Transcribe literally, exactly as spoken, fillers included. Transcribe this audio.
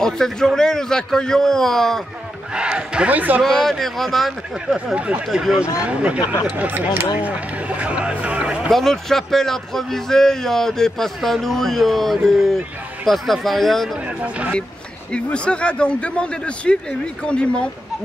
En cette journée, nous accueillons euh, Comment il s'appelle? Johan et Roman. Ta gueule. Dans notre chapelle improvisée, il y a des pastanouilles, euh, des pastafariennes. Il vous sera donc demandé de suivre les huit condiments.